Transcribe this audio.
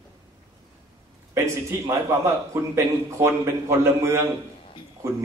เป็นสิทธิหมายความว่าคุณเป็นคนเป็นพลเมือง คุณ